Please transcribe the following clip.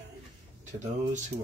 To those who